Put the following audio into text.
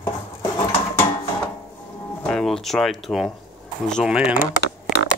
I will try to zoom in.